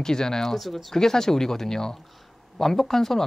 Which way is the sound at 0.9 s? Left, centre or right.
Centre.